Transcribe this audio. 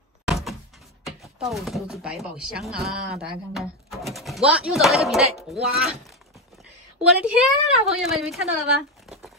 到处都是百宝箱啊！大家看看，哇，又找到一个笔袋，哇！我的天啊，朋友们，你们看到了吗？